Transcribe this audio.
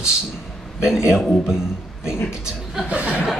Wenn er oben winkt.